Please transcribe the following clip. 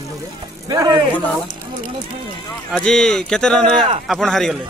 ଆଜି କେତେ ରନରେ ଆପଣ ହାରିଗଲେ?